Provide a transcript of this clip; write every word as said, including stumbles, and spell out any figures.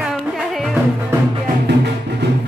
हम जा रहे हैं।